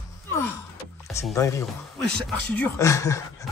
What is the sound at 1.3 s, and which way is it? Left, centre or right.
Speech, centre.